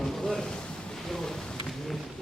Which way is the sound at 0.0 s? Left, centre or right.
Centre.